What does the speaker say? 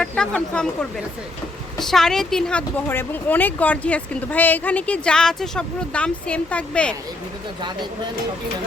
Confirm করবেন। 3.5 হাত বহর এবং অনেক গর্জিয়াস কিন্তু। ভাই, এখানে কি যা আছে সবগুলোর দাম সেম থাকবে? এই ভিডিওতে যা দেখবেন সব।